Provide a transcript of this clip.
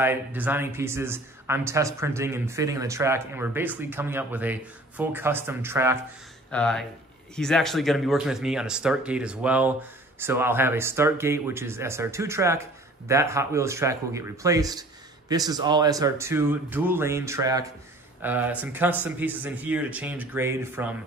Designing pieces, I'm test printing and fitting on the track, and we're basically coming up with a full custom track. He's actually gonna be working with me on a start gate as well. So I'll have a start gate, which is SR2 track. That Hot Wheels track will get replaced. This is all SR2 dual lane track. Some custom pieces in here to change grade from